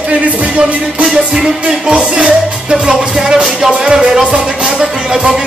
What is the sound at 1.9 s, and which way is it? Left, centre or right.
Music, right.